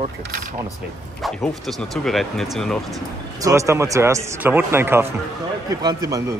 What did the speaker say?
Roadtrips, honestly. Ich hoffe, das noch zubereiten jetzt in der Nacht. So was da mal zuerst Klamotten einkaufen. Gebrannte Mandeln.